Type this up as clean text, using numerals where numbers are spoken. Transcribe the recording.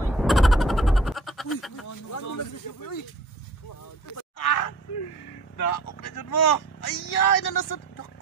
Uy, ano lagi siya, uy. Daog na jud mo. Ay, ay, nanasad.